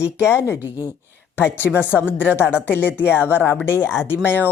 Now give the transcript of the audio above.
ഭജിക്കാനൊരുങ്ങി. പശ്ചിമ സമുദ്ര തടത്തിലെത്തിയ അവർ അവിടെ.